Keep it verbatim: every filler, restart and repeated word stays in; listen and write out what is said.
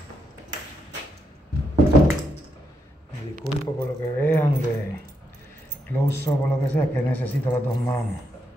Me disculpo por lo que vean de close up o lo que sea, que necesito las dos manos.